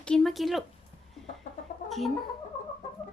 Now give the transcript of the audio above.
กินมากินลูก กิน